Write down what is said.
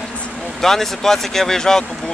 Ну, в даній ситуації, як я виїжджав, то було.